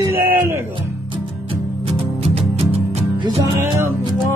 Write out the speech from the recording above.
There, nigga. 'Cause I am the one.